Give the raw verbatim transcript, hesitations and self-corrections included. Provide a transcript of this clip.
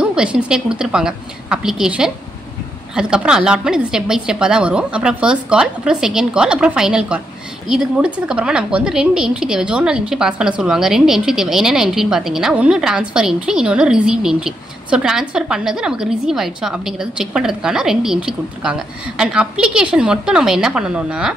கொஸ்டின்ஸ்லேயே கொடுத்துருப்பாங்க. அப்ளிகேஷன், அதுக்கப்புறம் அலாட்மெண்ட், இது ஸ்டெப் பை ஸ்டெப்பாக தான் வரும். அப்புறம் ஃபர்ஸ்ட் கால், அப்புறம் செகண்ட் கால், அப்புறம் ஃபைனல் கால். இதுக்கு முடிச்சதுக்கப்புறமா நமக்கு வந்து ரெண்டு என்ட்ரி தேவை. Journal entry pass பண்ண சொல்லுவாங்க. ரெண்டு என்ட்ரி தேவை. என்னென்ன என்ட்ரின்னு பார்த்தீங்கன்னா, ஒன்று ட்ரான்ஸ்ஃபர் என்ட்ரி, இன்னொன்று received entry. So transfer பண்ணது நமக்கு ரிசீவ் ஆயிடுச்சா அப்படிங்கிறத செக் பண்ணுறதுக்கான ரெண்டு என்ட்ரி கொடுத்துருக்காங்க. அண்ட் அப்ளிகேஷன் மட்டும் நம்ம என்ன பண்ணணும்னா,